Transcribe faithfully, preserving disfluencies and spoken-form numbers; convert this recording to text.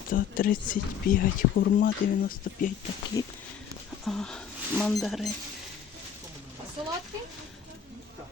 сто тридцять п'ять, хурма дев'яносто п'ять такі, а мандарин. Солодкий?